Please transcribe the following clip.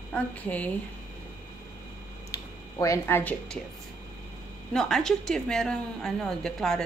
Okay. Or an adjective. No, adjective merong ano, declarative.